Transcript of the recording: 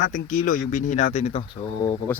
Ating kilo yung binhi natin ito. So pag